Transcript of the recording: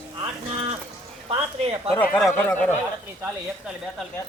8 ના 35. કરો, કરો, કરો, કરો. 38, 40, 41, 42.